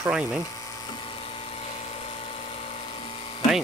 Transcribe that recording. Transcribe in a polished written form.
Priming. I ain't